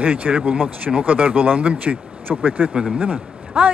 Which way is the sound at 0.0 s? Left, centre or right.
Right.